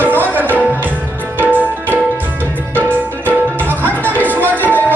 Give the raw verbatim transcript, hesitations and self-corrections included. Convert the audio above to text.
अखंड विश्वाचे.